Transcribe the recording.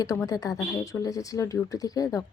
তোমাদের দাদাভাই চলে এসেছিলো ডিউটি থেকে।